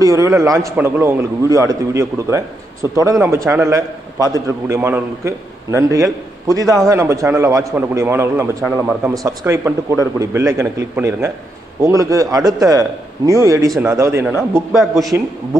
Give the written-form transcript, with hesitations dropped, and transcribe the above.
விரைவில் லான்ச் பண்ணக்குள்ள உங்களுக்கு வீடியோ அடுத்த வீடியோ கொடுக்குறேன். ஸோ தொடர்ந்து நம்ம சேனலை பார்த்துட்டு இருக்கக்கூடிய மாணவர்களுக்கு நன்றிகள். புதிதாக நம்ம சேனலை வாட்ச் பண்ணக்கூடிய மாணவர்கள் நம்ம சேனலை மறக்காமல் சப்ஸ்கிரைப் பண்ணிட்டு கூட இருக்கக்கூடிய பெல் ஐக்கனை கிளிக் பண்ணிடுங்க. உங்களுக்கு அடுத்த நியூ எடிஷன், அதாவது என்னென்னா book back question.